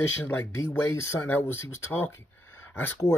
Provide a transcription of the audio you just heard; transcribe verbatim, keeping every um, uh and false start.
Like D Wade, something that was he was talking. I scored.